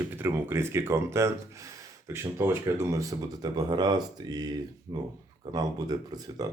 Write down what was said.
Підтримуємо український контент. Так що, Наталочка, я думаю, все буде у тебе гаразд і, ну, канал буде процвітати.